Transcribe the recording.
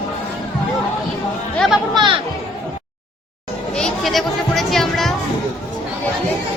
বাবুর মা, এই খেতে বসে পড়েছি আমরা।